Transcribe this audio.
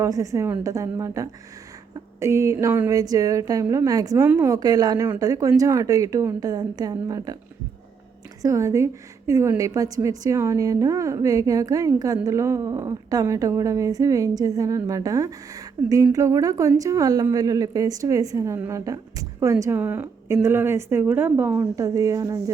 ప్రాసెసే ఉంటుంది అనమాట. ఈ నాన్ వెజ్ టైంలో మ్యాక్సిమం ఒకేలానే ఉంటుంది, కొంచెం అటు ఇటు ఉంటుంది అంతే అనమాట. సో అది ఇదిగోండి పచ్చిమిర్చి ఆనియన్ వేగాక ఇంకా అందులో టమాటో కూడా వేసి వేయించేసాను అనమాట. దీంట్లో కూడా కొంచెం అల్లం వెల్లుల్లి పేస్ట్ వేసాను అనమాట. కొంచెం ఇందులో వేస్తే కూడా బాగుంటుంది అని.